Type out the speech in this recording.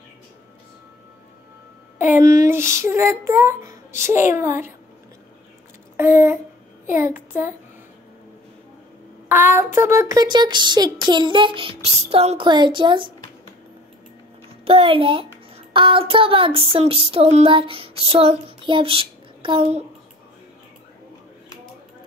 Şurada şey var. Yaktı. Alta bakacak şekilde piston koyacağız. Böyle. Alta baksın pistonlar. Son yapışkan.